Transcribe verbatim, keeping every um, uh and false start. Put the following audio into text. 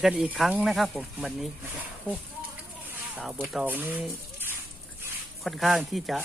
กันอีกครั้งนะครับผมวันนี้นะครับโอ้ สาวบัวตองนี่ ค่อนข้างที่จะ